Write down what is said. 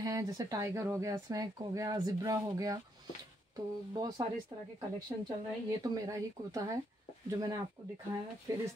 हैं, जैसे टाइगर हो गया, स्नैक हो गया, ज़िब्रा हो गया। तो बहुत सारे इस तरह के कलेक्शन चल रहे हैं। ये तो मेरा ही कुर्ता है जो मैंने आपको दिखाया है। फिर इस